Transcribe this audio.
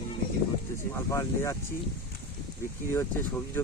বিক্রি করতেছে। মাল ফাল নিয়ে যাচ্ছি, বিক্রি হচ্ছে সবজি।